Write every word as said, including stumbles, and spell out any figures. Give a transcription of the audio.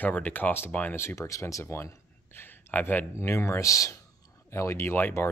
Covered the cost of buying the super expensive one. I've had numerous L E D light bars.